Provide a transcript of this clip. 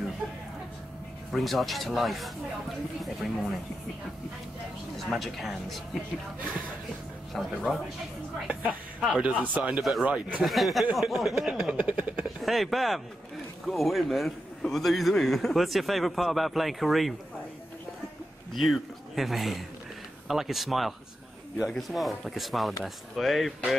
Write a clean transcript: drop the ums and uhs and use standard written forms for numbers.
Brings Archie to life every morning. His magic hands. Sounds a bit wrong. Or does it sound a bit right? Hey, Bam! Go away, man. What are you doing? What's your favourite part about playing Kareem? You. Me. I like his smile. You like his smile? I like his smile the best. Hey,